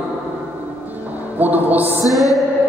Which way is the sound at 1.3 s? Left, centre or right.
Right.